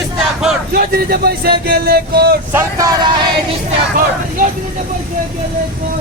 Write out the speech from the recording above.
खोट. योजनेचे पैसे गेले कोट? सरकार आहे नुसत्या खोट. योजनेचे पैसे गेले कोट?